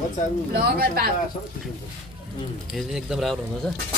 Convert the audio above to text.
यो चाहिँ एकदम राम्रो हुँदछ।